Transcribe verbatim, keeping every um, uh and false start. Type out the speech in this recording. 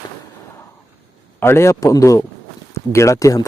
ಹಳೆಯ ಒಂದು ಗೆಳತಿ ಅಂತ.